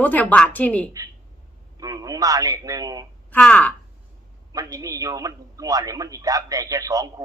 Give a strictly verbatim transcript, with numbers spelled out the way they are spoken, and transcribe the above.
แถวบาทที่นี่ อืมมันมาเลขหนึ่ง ค่ะ มันสิมีอยู่มันงวดนี่มันสิจับได้แค่สองคู่.